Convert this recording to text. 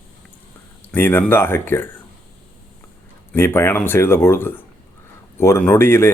நீ நன்றாக கேள். நீ பயணம் செய்த பொழுது ஒரு நொடியிலே.